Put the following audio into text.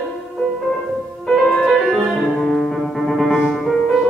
(no speech)